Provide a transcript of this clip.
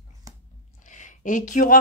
Et qui aura